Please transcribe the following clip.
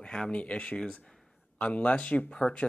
Have any issues unless you purchase.